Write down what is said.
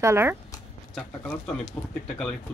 Colour, চারটা colour তো আমি প্রত্যেকটা কালারই।